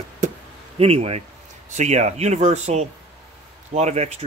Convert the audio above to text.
Anyway, so yeah, universal, a lot of extra.